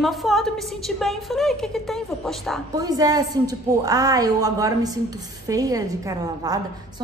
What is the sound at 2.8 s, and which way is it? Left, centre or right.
A woman's voice, centre.